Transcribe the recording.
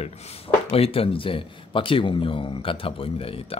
어쨌든 이제 박쥐 공룡 같아 보입니다.